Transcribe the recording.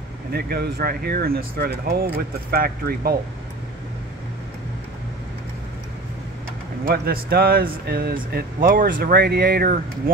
And it goes right here in this threaded hole with the factory bolt. And what this does is it lowers the radiator.